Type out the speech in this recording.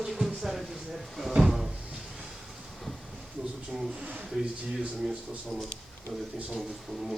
Pode começar a dizer. Nos últimos 3 dias, a minha situação na detenção do